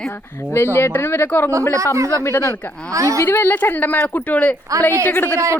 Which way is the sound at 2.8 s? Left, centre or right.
Right.